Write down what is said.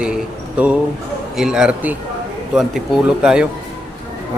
To LRT. To Antipolo tayo.